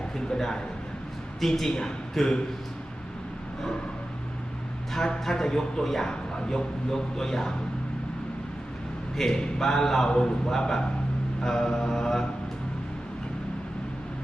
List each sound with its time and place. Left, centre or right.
0.3 s a man's voice: centre
5.2 s speech: centre
6.1 s speech: centre
9.1 s speech: centre
10.1 s a man's voice: centre